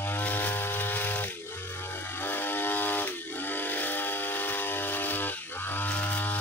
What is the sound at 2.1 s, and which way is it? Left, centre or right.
Vehicle, left.